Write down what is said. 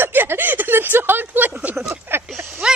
And the dog licked her. Wait.